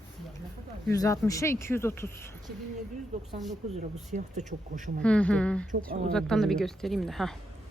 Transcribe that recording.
160'a 230. 2799 lira. Bu siyah da çok hoşuma gitti. Çok ağır Şu uzaktan da bir duruyor. göstereyim de. Heh.